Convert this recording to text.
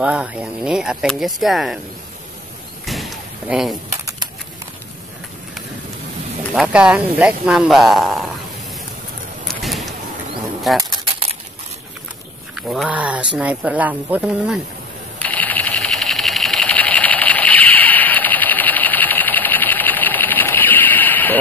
Wah, yang ini Avengers Gun. Keren. Tembakan Black Mamba. Mantap. Wah, sniper lampu teman-teman.